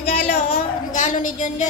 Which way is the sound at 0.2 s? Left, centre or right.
Left.